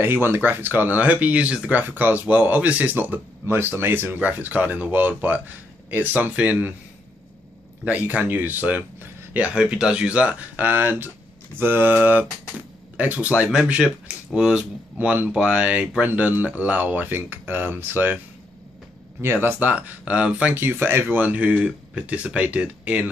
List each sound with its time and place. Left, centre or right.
0.0 s speech: right
7.8 s speech: right
19.2 s speech: right